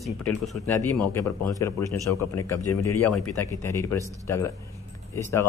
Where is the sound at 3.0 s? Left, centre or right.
Left.